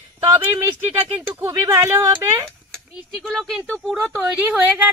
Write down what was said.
তবেই মিষ্টিটা কিন্তু খুবই ভালো হবে। মিষ্টিগুলো কিন্তু পুরো তৈরি হয়ে গেছে।